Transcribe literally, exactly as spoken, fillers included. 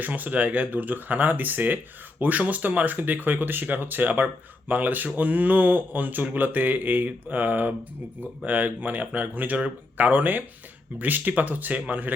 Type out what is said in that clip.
সমস্ত জায়গায় দুর্যোগ হানা দিছে, ওই সমস্ত মানুষ কিন্তু এই ক্ষয়ক্ষতির শিকার হচ্ছে। আবার বাংলাদেশের অন্য অঞ্চলগুলোতে এই মানে আপনার ঘূর্ণিঝড়ের কারণে বৃষ্টিপাত হচ্ছে, মানুষ এটা।